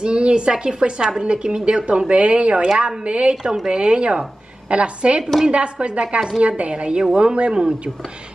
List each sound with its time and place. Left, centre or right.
0.0 s a woman's voice: right